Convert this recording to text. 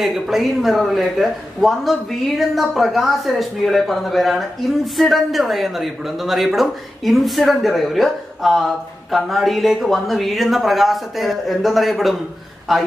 Plain മിററിലേക്ക് വന്ന് വീഴുന്ന പ്രകാശരശ്മികളെ പറയുന്ന പേരാണ് ഇൻസിഡന്റ് റേ എന്നറിയപ്പെടും. എന്തെന്നറിയപ്പെടും? Incident ray. ഒരു കണ്ണാടിയിലേക്ക് വന്ന് വീഴുന്ന പ്രകാശത്തെ എന്തെന്നറിയപ്പെടും?